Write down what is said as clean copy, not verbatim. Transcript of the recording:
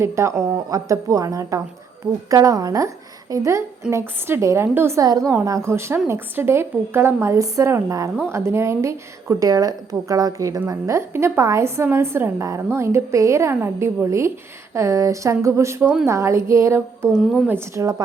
ഇട്ട അത്തപ്പൂവാണ് കേട്ടോ, പൂക്കളമാണ് ഇത്. നെക്സ്റ്റ് ഡേ 2 ദിവസമായിരുന്നു ഓണാഘോഷം. നെക്സ്റ്റ് ഡേ പൂക്കള മത്സരം ഉണ്ടായിരുന്നു. അതിനുവേണ്ടി കുട്ടികൾ പൂക്കളമൊക്കെ ഇടുന്നുണ്ട്. പിന്നെ പായസ മത്സരം ഉണ്ടായിരുന്നു. അതിന്റെ പേരാണ് അടിപൊളി, ശംഖുപുഷ്പവും നാളികേര പൊങ്ങും വെച്ചിട്ടുള്ള.